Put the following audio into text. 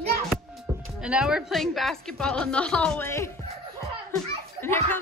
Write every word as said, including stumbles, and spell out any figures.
And now we're playing basketball in the hallway. And here comes.